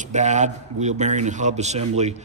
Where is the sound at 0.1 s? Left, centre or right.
Right.